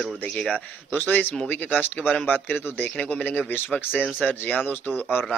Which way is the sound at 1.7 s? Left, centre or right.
Left.